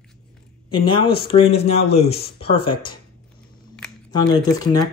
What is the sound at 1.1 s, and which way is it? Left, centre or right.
Speech, centre.